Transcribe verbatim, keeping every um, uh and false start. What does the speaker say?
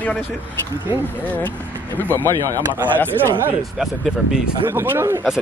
On this shit? You can. Yeah. If we put money on it, I'm not gonna lie, that's a different beast. That's a different beast. You put money on it? That's a